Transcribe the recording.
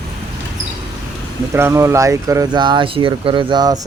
मित्रांनो, लाईक करत जा, शेअर करत जा.